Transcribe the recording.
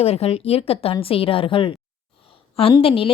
இருக்கத்தான் செய்கிறார்கள். அந்த நிலை.